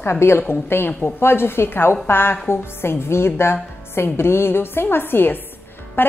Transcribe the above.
Cabelo com o tempo pode ficar opaco, sem vida, sem brilho, sem maciez. Para